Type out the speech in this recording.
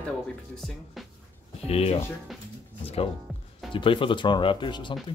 That we'll be producing. Yeah. Let's go. Do you play for the Toronto Raptors or something?